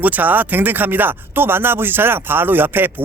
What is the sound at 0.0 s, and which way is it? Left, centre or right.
Speech, right.